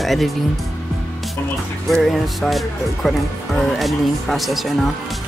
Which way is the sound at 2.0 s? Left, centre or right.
Centre.